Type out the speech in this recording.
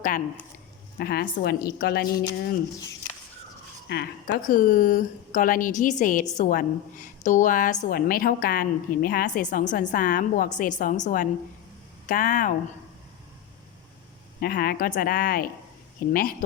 กัน นะคะ ส่วนอีกกรณีหนึ่ง อ่ะก็คือกรณีที่เศษส่วนตัวส่วนไม่เท่ากันเห็นไหมคะเศษ2ส่วน3บวกเศษ2ส่วน9นะคะก็จะได้เห็นไหม